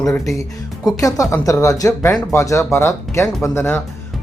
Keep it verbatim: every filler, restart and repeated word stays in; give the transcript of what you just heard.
ಮಂಗಳಗಟ್ಟಿ. ಕುಖ್ಯಾತ ಅಂತಾರಾಜ್ಯ band ಬಾಜಾ Barat gang ಬಂಧನ.